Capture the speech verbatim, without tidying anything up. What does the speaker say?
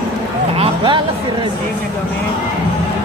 Balas si Remy.